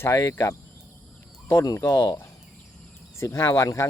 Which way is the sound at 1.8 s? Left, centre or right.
Left.